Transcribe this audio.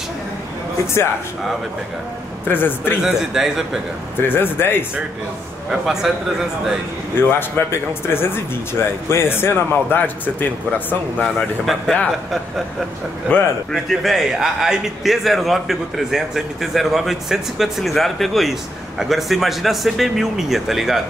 O que você acha? Ah, vai pegar. 330? 310 vai pegar. 310? Certeza. Vai passar de 310. Eu acho que vai pegar uns 320, velho. Conhecendo a maldade que você tem no coração na hora de remapear. Mano, porque, velho, a MT-09 pegou 300, a MT-09 850 cilindrada pegou isso. Agora você imagina a CB1000 minha, tá ligado?